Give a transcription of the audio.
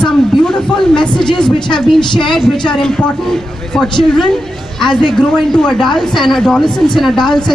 Some beautiful messages which have been shared, which are important for children as they grow into adults and adolescents and adults.